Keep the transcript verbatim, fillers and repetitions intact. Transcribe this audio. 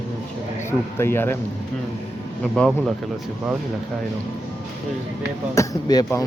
Soup તૈયાર એમ ને? ભાવ શું લખેલો છે? ભાવ નહીં લખાય એનો. બે પાઉન્ડ. બે પાઉન્ડ.